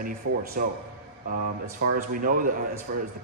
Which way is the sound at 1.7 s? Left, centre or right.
Right.